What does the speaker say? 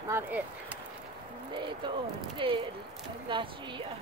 Not it. Nléí dóó nléí aláahjí.